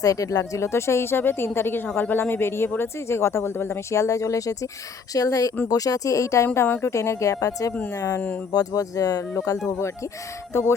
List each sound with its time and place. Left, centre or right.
0.0 s a woman's voice: left
5.1 s speech: left
8.5 s speech: left
9.6 s speech: left